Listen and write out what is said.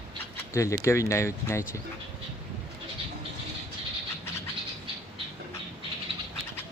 જોઈ લે કેવી નાય નાય છે.